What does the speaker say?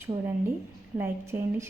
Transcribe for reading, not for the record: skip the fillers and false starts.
చూడండి, లైక్ చేయండి.